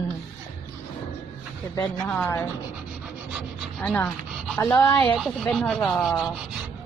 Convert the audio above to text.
Si Benhur. Ano? Kaloy, ito si Benhur, oh.